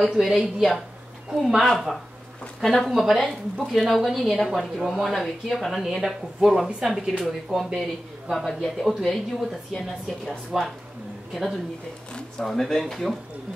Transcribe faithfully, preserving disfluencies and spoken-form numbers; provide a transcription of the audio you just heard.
Twĩreithia kuma ava kana kuma varia mbukire na uga niĩ nienda kwandĩkĩrwo mwana wĩkĩo kana nienda kũvũrwa mbica mbĩkĩrĩrwo gĩkombe rĩ, vambagia atĩa? Ũtwereithie ũguo ta ciana cia class one ketha tũnyite. Sawa, nĩ thank you.